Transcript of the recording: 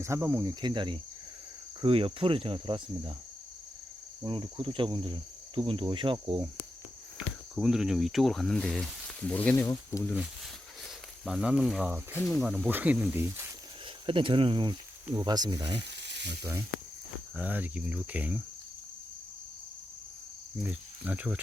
3번 목련 캔 자리 그 옆으로 제가 돌았습니다. 오늘 우리 구독자분들 두 분도 오셔갖고 그분들은 좀 위쪽으로 갔는데 모르겠네요. 그분들은 만났는가 캤는가는 모르겠는데 하여튼 저는 오늘 이거 봤습니다. 오늘 또 아주 기분 좋게. 이게 난초가.